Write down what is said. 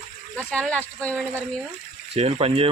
మా చాలా నష్టపోయామండి మరి మేము. చేను పని.